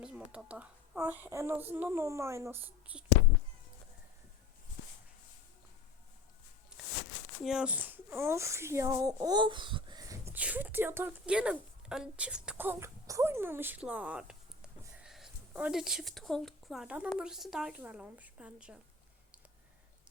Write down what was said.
Bizim odada. Ay, en azından onun aynası. Ya of ya of. Çift yatak gene, hani çift koltuk koymamışlar. Orada çift koltuk vardı ama burası daha güzel olmuş bence.